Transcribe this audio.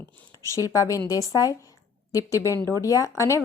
શિલ્પાબેન દેસાઈ, દીપ્તિબેન ડોડિયા અને